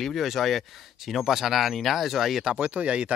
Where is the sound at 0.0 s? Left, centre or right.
Centre.